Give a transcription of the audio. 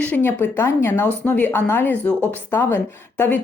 Рішення питання на основі аналізу обставин та.